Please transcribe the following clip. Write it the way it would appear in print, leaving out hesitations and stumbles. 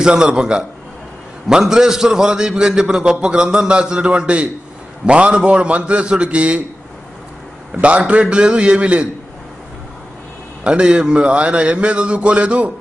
సందర్భంగా మంత్రేశ్వర ఫలదీపిక అని చెప్పిన గొప్ప గ్రంథం రాసినటువంటి మహానుభావుడు మంత్రేశ్వరుడికి డాక్టరేట్ లేదు, ఏమీ లేదు. అంటే ఆయన ఎంఏ చదువుకోలేదు.